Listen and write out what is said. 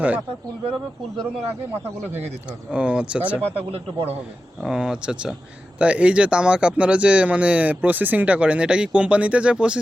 হয়? মাথায় ফুল বেরোবে, ফুল বেরোনোর আগে মাথাগুলো ভেঙে দিতে হবে। ও আচ্ছা আচ্ছা। তাহলে পাতাগুলো একটু বড় হবে। ও আচ্ছা আচ্ছা। তা এই যে তামাক আপনারা যে মানে প্রসেসিংটা করেন, এটা কি কোম্পানিতে যে?